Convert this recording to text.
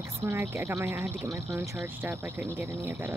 Next one, I had to get my phone charged up. I couldn't get any of that.